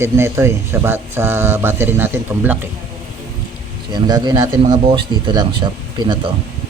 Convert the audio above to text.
Na ito eh, sa battery natin, itong black eh. So yan gagawin natin mga boss, dito lang sa pin na to.